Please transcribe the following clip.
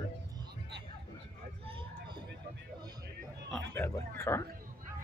Not a bad looking car.